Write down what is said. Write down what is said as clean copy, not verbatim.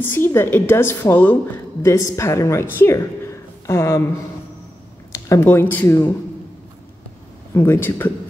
See that it does follow this pattern right here. I'm going to put